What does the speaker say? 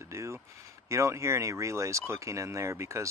To do. You don't hear any relays clicking in there because